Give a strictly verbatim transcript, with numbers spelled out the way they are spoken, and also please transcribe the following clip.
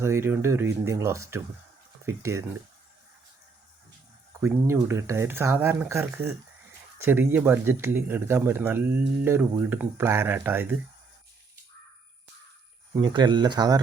സൗകര്യമുണ്ട്. ഒരു Indian ക്ലോസറ്റും fit ചെയ്തിട്ടുണ്ട്. കുഞ്ഞു വീട് കേട്ടോ. ഒരു സാധാരണക്കാർക്ക് ചെറിയ ബഡ്ജറ്റിൽ എടുക്കാൻ പറ്റുന്ന നല്ലൊരു വീട് പ്ലാനാട്ടോ ഇത്. നിങ്ങൾക്ക് എല്ലാ സാധാരണ.